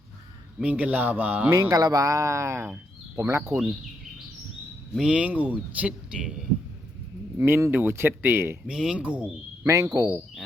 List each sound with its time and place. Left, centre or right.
0.6 s speech: centre
1.7 s speech: right
4.9 s speech: centre
7.3 s speech: right
8.6 s speech: centre
9.6 s speech: right